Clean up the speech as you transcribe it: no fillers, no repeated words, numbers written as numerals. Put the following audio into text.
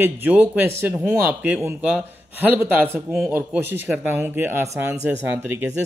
जो क्वेश्चन हों आपके उनका हल बता सकूं और कोशिश करता हूं कि आसान से आसान तरीके से।